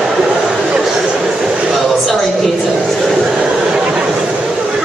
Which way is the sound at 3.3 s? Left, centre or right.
Centre.